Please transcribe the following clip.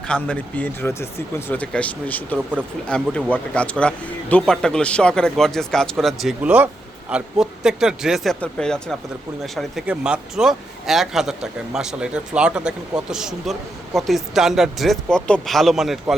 খানদানি প্রিন্ট রয়েছে, সিকোয়েন্স রয়েছে, কাশ্মীরি সুতোর উপরে ফুল এমব্রয়ডারি ওয়ার্কের কাজ করা, দোপাট্টাগুলো সহকারে গর্জিয়াস কাজ করা যেগুলো। আর প্রত্যেকটা ড্রেসে আপনারা পেয়ে যাচ্ছেন আপনাদের পূর্ণিমা শাড়ি থেকে মাত্র 1000 টাকায়। মাশাআল্লাহ, এটার ফ্লাওয়ারটা দেখেন কত সুন্দর, কত স্ট্যান্ডার্ড ড্রেস, কত ভালো মানের।